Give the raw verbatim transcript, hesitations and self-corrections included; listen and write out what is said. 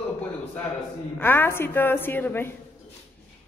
Todo puede usar así. Ah, sí, todo sirve.